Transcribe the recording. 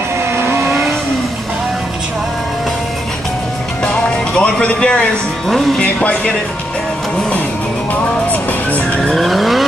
Going for the Darius. Can't quite get it.